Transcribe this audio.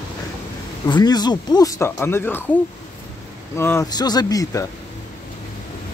Внизу пусто, а наверху все забито.